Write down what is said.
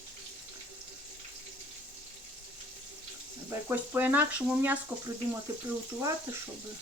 Треба якось по-інакшому м'яско придумати, приготувати, щоб.